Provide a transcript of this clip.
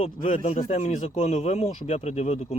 Ви надасте мені законну вимогу, щоб я пред'явив документи.